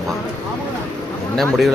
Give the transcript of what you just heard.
என்ன முடிவில்.